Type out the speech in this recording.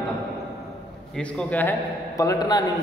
होता, इसको क्या है, पलटना नहीं।